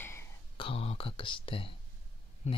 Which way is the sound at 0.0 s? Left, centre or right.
Centre.